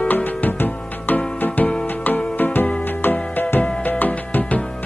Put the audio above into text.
(no speech)